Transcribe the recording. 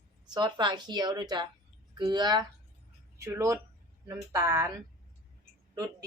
ซอสฝาเขียวเด้อจ้ะ เกลือ ชูรส น้ำตาล รสด